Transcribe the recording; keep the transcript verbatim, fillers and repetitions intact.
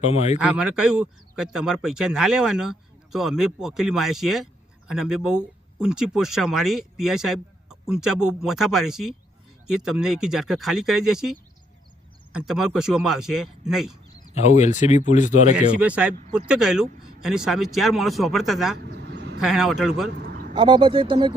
આપવામાં આવી? હા, મને કહ્યું કે તમારે પૈસા ના લેવાના તો અમે વકીલમાં આવ્યા છીએ અને અમે બહુ ઊંચી પોસ્ટ છે અમારી, પીઆઈ સાહેબ ઊંચા બહુ મોથા પાડે છે, એ તમને એક ઝાટકા ખાલી કરી દેશે અને તમારું કશું આમાં આવશે નહીં. આવું એલસીબી પોલીસ દ્વારા કહેવામાં એલસીબી સાહેબ પોતે કહેલું. એની સામે ચાર માણસ વાપરતા હતા ખૈણા હોટલ ઉપર. આ બાબતે તમે?